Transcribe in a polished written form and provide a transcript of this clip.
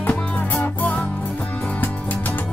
Марафон.